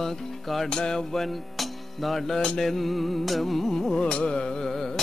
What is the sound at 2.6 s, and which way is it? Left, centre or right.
Carnatic music, centre.